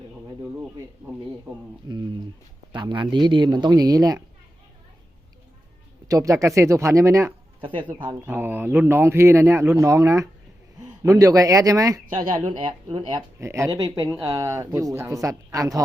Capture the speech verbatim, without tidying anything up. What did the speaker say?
เดี๋ยวผมให้ดูรูปพี่ผมมีผม อืมตามงานดีดีมันต้องอย่างนี้แหละ จบจากเกษตรสุพรรณใช่ไหมเนี่ย เกษตรสุพรรณครับ อ๋อรุ่นน้องพี่นะเนี่ยรุ่นน้องนะ รุ่นเดียวกับไอ้แอดใช่ไหม ใช่ใช่รุ่นแอดรุ่นแอด ไอ้แอด ตอนนี้ไปเป็นเอ่ออยู่ทาง บริษัทอ่างทอง